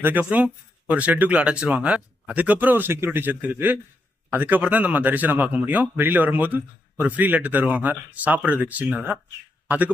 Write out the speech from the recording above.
அதுக்கப்புறம் ஒரு ஷெட்டுக்குள்ளே அடைச்சிருவாங்க. அதுக்கப்புறம் ஒரு செக்யூரிட்டி செக் இருக்குது. அதுக்கப்புறம் தான் நம்ம தரிசனம் பார்க்க முடியும். வெளியில் வரும்போது ஒரு ஃப்ரீ லட்டு தருவாங்க சாப்பிட்றதுக்கு சின்னதாக. அதுக்கு.